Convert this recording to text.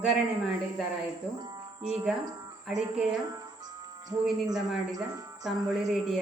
ಒಗ್ಗರಣೆ ಮಾಡಿದರಾಯಿತು. ಈಗ ಅಡಿಕೆಯ ಹೂವಿನಿಂದ ಮಾಡಿದ ತಂಬುಳಿ ರೆಡಿ.